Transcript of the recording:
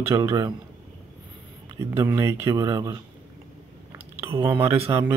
चल रहा है, एकदम नहीं के बराबर। तो हमारे सामने।